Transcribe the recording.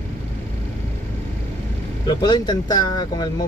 Lo puedo intentar con el móvil.